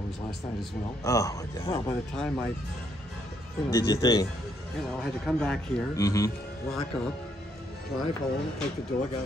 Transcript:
Last night as well. Oh my God. Well, by the time I, you know, Did your thing. You know, I had to come back here, lock up, drive home, take the dog out.